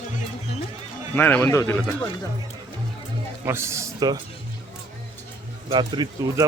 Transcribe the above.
नाही नाही, बंद होतील आता. मस्त रात्री तुळजा.